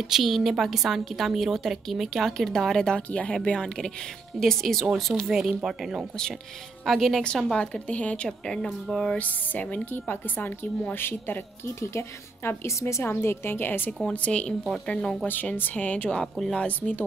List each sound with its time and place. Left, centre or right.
0.1 s a woman's voice: centre
3.1 s a woman's voice: left; by 7.2 s centre
7.5 s a woman's voice: centre
9.2 s a woman's voice: left
11.8 s a woman's voice: left
14.1 s a woman's voice: left
15.5 s a woman's voice: left
16.1 s a woman's voice: centre
16.5 s a woman's voice: left